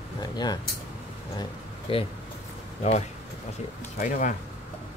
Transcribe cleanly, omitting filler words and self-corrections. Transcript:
Đấy nhá. Đấy, ok. Rồi, ta sẽ xoáy nó vào.